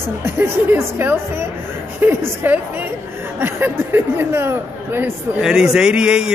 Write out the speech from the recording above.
He is healthy, he is happy, and praise the Lord. And he's 88.